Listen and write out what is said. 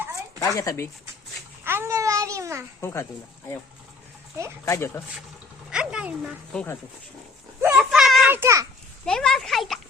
કાં ગયા તા બે? આંગણવાડીમાં. શું ખાધું? ના આયો. હે? કાં ગયો તો? આંગણવાડીમાં. શું ખાધું? વેફર ખાધા, વેફર ખાધા.